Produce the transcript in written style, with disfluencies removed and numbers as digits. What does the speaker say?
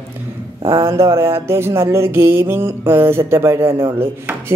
എന്താ പറയുക, അത്യാവശ്യം നല്ലൊരു ഗെയിമിംഗ് സെറ്റപ്പായിട്ട് തന്നെ ഉള്ളു. പക്ഷേ.